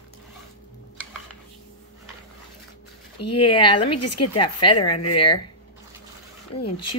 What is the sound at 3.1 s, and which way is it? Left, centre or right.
A woman's voice, left.